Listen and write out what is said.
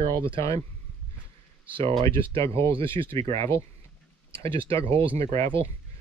All the time. So I just dug holes. This used to be gravel. I just dug holes in the gravel.